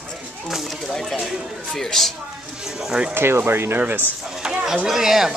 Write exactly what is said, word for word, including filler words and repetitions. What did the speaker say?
Ooh, look at that guy. Fierce. All right, Caleb, are you nervous? I really am.